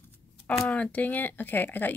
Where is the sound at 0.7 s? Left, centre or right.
Left.